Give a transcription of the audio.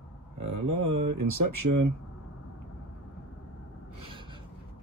Hello, Inception.